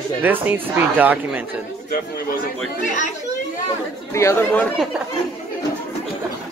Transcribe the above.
This needs to be documented. It definitely wasn't like the other one.